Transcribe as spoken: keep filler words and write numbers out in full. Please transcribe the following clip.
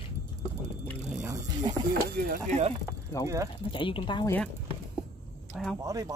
Bự bự hay nhỏ. Ghê hả, ghê hả, ghê hả? Rồi, nó chạy vô trong tao quá vậy? Phải không? Bỏ đi, bỏ.